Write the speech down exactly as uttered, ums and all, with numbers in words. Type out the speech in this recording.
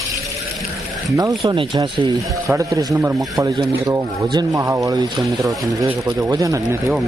નવસો ને છ્યાસી સાડત્રીસ નંબર મગફળી છે મિત્રો. વજનમાં હાવ હળવી છે મિત્રો, તમે જોઈ શકો છો, વજન જ નથી હો.